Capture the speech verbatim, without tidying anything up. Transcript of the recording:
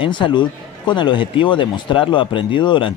En salud, con el objetivo de mostrar lo aprendido durante